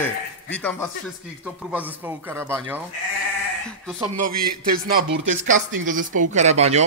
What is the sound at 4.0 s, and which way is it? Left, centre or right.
Speech, right.